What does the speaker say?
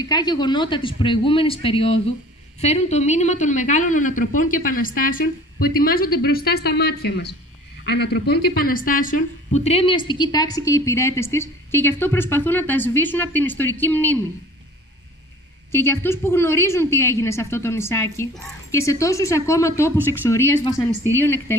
Γεγονότα της προηγούμενης περίοδου φέρουν το μήνυμα των μεγάλων ανατροπών και επαναστάσεων που ετοιμάζονται μπροστά στα μάτια μας. Ανατροπών και επαναστάσεων που τρέμει η αστική τάξη και οι υπηρέτες της και γι' αυτό προσπαθούν να τα σβήσουν από την ιστορική μνήμη. Και για αυτούς που γνωρίζουν τι έγινε σε αυτό το νησάκι και σε τόσους ακόμα τόπους εξορίας, βασανιστήριων, εκτελέσεων,